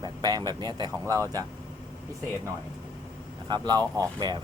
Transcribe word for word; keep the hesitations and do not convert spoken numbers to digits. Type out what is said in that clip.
แบบแปลงแบบนี้แต่ของเราจะ พิเศษหน่อย นะครับ เราออกแบบ